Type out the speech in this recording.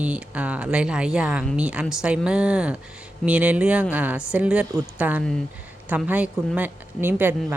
หลาย ๆ อย่าง มีอัลไซเมอร์ มีในเรื่องเส้นเลือดอุดตันทำให้คุณแม่นี่เป็น